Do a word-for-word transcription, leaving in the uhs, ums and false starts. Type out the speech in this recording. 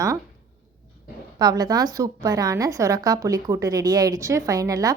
இப்போ அவ்வளோதான், சூப்பரான சொரக்காய் புளிக்கூட்டு ரெடி ஆயிடுச்சு. ஃபைனலாக.